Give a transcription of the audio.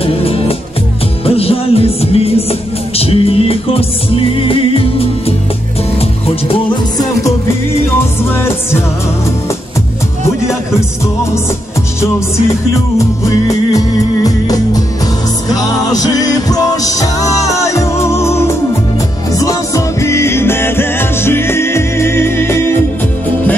Безжальний зміст чиїхось слів, хоч болем все в тобі озветься, будь як Христос, що всіх любив. Скажи прощаю, зла в собі не держи.